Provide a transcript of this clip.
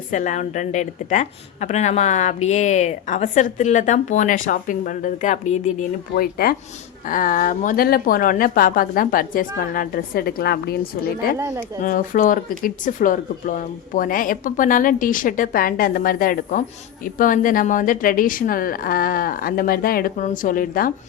எல்லாம் ஒன்று ரெண்டு எடுத்துட்டேன். அப்புறம் நம்ம அப்படியே அவசரத்தில் தான் போனேன் ஷாப்பிங் பண்ணுறதுக்கு. அப்படியே திடீர்னு போயிட்டேன். முதல்ல போனோடனே பாப்பாவுக்கு தான் பர்ச்சேஸ் பண்ணலாம், ட்ரெஸ் எடுக்கலாம் அப்படின்னு சொல்லிட்டு ஃப்ளோருக்கு, கிட்ஸு ஃப்ளோருக்கு போனேன். எப்போ போனாலும் T shirt, pant அந்த மாதிரி தான் எடுக்கும். இப்போ வந்து நம்ம வந்து ட்ரெடிஷ்னல் அந்த மாதிரி தான் எடுக்கணும்னு சொல்லிட்டு தான்.